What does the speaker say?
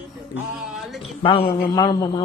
Oh, look at that.